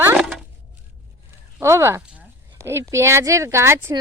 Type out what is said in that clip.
ও বা, এই পেঁয়াজের গাছ।